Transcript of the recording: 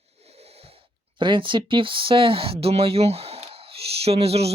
В принципі, все. Думаю, що не зрозуміло.